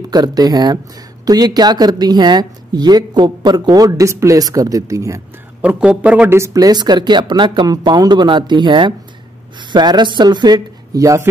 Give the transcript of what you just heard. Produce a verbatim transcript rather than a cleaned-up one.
करते हैं तो ये क्या करती हैं, ये कॉपर को डिस्प्लेस कर देती हैं और कॉपर को डिस्प्लेस करके अपना कंपाउंड बनाती हैं फेरस सल्फेट या फिर।